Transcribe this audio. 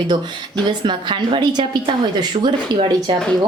દો. દિવસમાં ખાંડવાળી ચા પીતા હોય તો શુગર ફ્રીવાળી ચા પીવો.